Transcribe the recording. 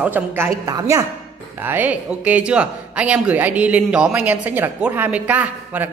600k X8 nhá. Đấy, ok chưa? Anh em gửi ID lên nhóm anh em sẽ nhận được code 20k và đặc.